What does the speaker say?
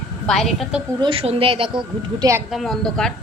বাইরেটা তো পুরো সন্ধ্যায় দেখো ঘুটঘুটে একদম অন্ধকার।